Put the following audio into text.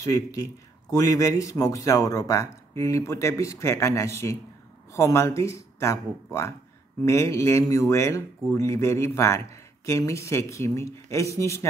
სვიფტი, გულივერის მოგზაურობა ლილიპუტების ქვეყანაში, ხომალდის დაღუპვა. მე ლემიუელ გულივერი ვარ, გემის ექიმი. ეს ნიშნავს.